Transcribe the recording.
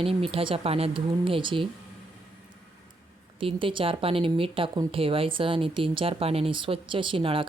आणि मिठाच्या पाण्यात धुवून घ्यायची. 3 ते 4 पाण्याने मीठ टाकून ठेवायचं आणि 3-4 पाण्याने स्वच्छ अशी नळा.